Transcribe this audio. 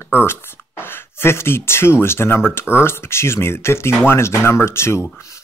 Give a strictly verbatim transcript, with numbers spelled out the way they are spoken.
Earth. fifty-two is the number to Earth, excuse me, fifty-one is the number to